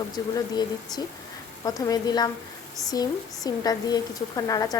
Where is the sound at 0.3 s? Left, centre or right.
Centre.